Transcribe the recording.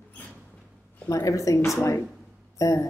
Like everything's like there.